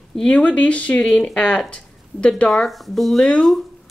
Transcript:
You would be shooting at the dark blue.